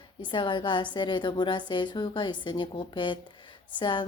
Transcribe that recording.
잇사갈과 아셀에도 므낫세의 소유가 있으니 곧 벳스안.